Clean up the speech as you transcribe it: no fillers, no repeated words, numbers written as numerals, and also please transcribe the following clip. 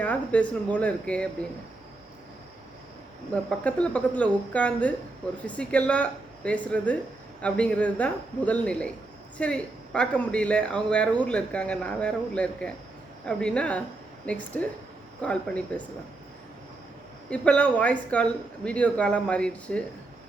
பேசணும் போல் இருக்கே அப்படின்னு. பக்கத்தில் பக்கத்தில் உட்காந்து ஒரு ஃபிசிக்கலாக பேசுகிறது அப்படிங்கிறது தான் முதல் நிலை. சரி, பார்க்க முடியல, அவங்க வேறு ஊரில் இருக்காங்க, நான் வேறு ஊரில் இருக்கேன் அப்படின்னா நெக்ஸ்ட்டு கால் பண்ணி பேசலாம். இப்போல்லாம் voice call video காலாக மாறிடுச்சு.